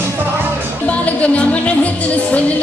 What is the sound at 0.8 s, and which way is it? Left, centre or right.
Music, left.